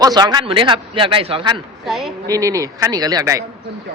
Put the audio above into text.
โอ้สองคันหมดเลยครับ เลือกได้สองคัน ใส่ นี่นี่นี่คันนี้ก็เลือกได้